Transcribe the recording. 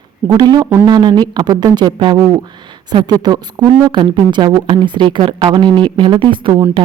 గుడిలో ఉన్నానని అబద్ధం చెప్పావు, సత్యతో స్కూల్లో కనిపించావు అని శ్రీకర్ అవనిని నిలదీస్తూ ఉంటాడు.